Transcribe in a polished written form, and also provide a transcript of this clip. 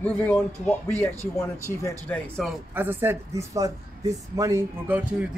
Moving on to what we actually want to achieve here today. So as I said, this money will go to